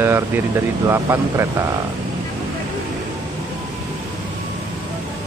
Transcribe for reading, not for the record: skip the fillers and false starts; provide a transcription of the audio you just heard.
Terdiri dari 8 kereta.